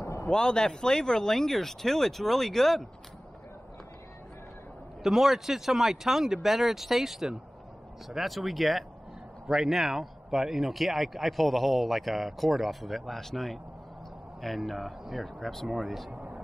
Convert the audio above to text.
Wow, that flavor lingers too. It's really good. The more it sits on my tongue, the better it's tasting. So that's what we get right now. But, you know, I pulled a whole, like a cord off of it last night. And here, grab some more of these.